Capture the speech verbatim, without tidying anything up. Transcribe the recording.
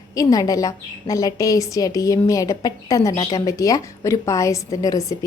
ഇന്നുണ്ടല്ലോ നല്ല ടേസ്റ്റി ആയിട്ട് യമ്മിയായിട്ട് പെട്ടെന്ന് ഉണ്ടാക്കാൻ പറ്റിയ ഒരു പായസത്തിന്റെ റെസിപ്പി.